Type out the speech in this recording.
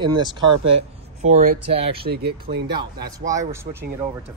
In this carpet for it to actually get cleaned out. That's why we're switching it over to